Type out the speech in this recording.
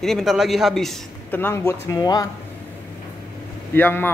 Ini bentar lagi habis. Tenang buat semua yang mau.